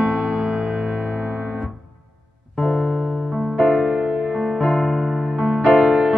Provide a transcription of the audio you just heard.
(no speech)